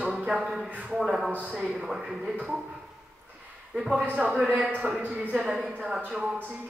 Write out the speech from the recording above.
Sur une carte du front l'avancée et le recul des troupes. Les professeurs de lettres utilisaient la littérature antique.